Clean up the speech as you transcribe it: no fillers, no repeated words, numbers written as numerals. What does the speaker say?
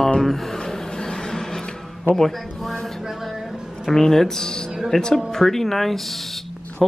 Oh boy. I mean, it's a pretty nice.